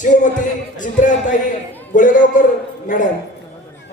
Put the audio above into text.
Shivmati Chitratai Golegaonkar madam.